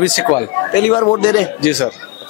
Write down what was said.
सिकवाल। पहली बार वोट दे रहे हैं? जी सर।